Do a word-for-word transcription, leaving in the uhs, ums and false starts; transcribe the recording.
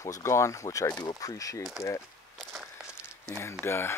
was gone, which I do appreciate that. And uh,